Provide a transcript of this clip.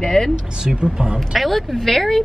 Super pumped. I look very